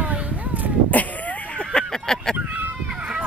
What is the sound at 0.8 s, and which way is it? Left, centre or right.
Cat, left.